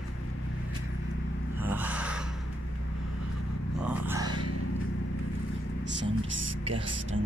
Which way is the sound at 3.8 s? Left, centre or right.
Centre.